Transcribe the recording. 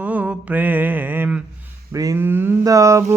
Prem Vrindavan.